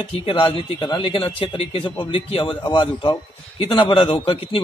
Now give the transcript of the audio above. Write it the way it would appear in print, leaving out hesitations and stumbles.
ठीक है राजनीति करना, लेकिन अच्छे तरीके से पब्लिक की आवाज उठाओ। कितना बड़ा धोखा, कितनी।